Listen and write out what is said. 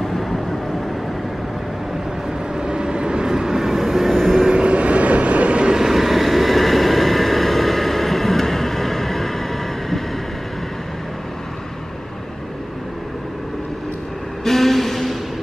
(no speech)